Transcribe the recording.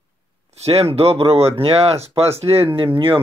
Всем доброго дня, с последним днем.